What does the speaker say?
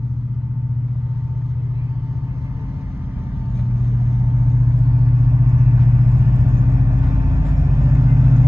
(no speech)